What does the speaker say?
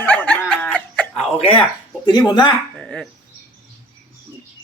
โนดมา โอเคทีนี้ผมนะ เออ